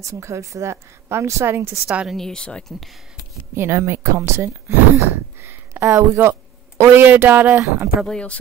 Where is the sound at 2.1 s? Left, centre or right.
Centre.